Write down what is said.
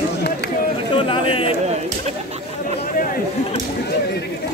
ढोला आह्ले आए।